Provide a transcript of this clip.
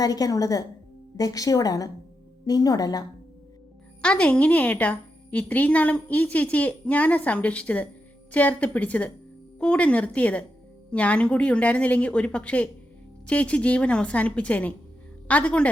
സംസാരിക്കാനുള്ളത് ദക്ഷയോടാണ്, നിന്നോടല്ല. അതെങ്ങനെയാ ഏട്ടാ? ഇത്രയും നാളും ഈ ചേച്ചിയെ ഞാനാ സംരക്ഷിച്ചത്, ചേർത്ത് പിടിച്ചത്, കൂടെ നിർത്തിയത്. ഞാനും കൂടി ഉണ്ടായിരുന്നില്ലെങ്കിൽ ഒരു പക്ഷേ ചേച്ചി ജീവൻ അവസാനിപ്പിച്ചേനെ. അതുകൊണ്ട്.